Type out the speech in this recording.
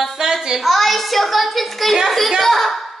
Спасатель. А еще конфетка.